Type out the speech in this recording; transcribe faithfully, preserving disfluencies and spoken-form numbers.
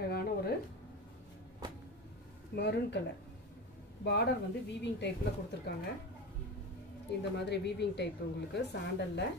அழகான ஒரு maroon colour border வந்து வீவிங் டைப்பில் கொடுத்துருக்காங்க. இந்த மாதிரி வீவிங் டைப் உங்களுக்கு சாண்டலில்.